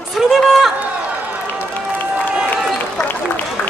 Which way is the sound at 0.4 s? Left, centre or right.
Centre.